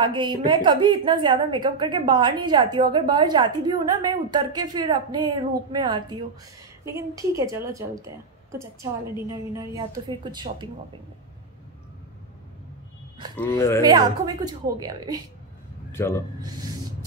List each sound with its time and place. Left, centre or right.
0.0 s a woman's voice: centre
13.5 s speech: centre
13.8 s a woman's voice: centre
15.9 s a man's voice: centre